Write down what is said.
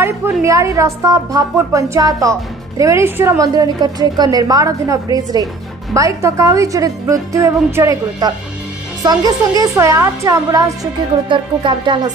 ନିଆଳି ପୁର ନିଆଳି ରାସ୍ତା ଭାପୁର ପଞ୍ଚାୟତ ତ୍ରିବେଣୀଶ୍ୱର ମନ୍ଦିର ନିକଟରେ ଏକ ନିର୍ମାଣାଧୀନ ବ୍ରିଜ୍ରେ ବାଇକ୍ ଧକ୍କା ହୋଇ ଜଣେ ମୃତ୍ୟୁ ଏବଂ ଜଣେ ଗୁରୁତର। ସଙ୍ଗେ ସଙ୍ଗେ 108 ଆମ୍ବୁଲାନ୍ସ ଯୋଗେ ଗୁରୁତରକୁ କ୍ୟାପିଟାଲ।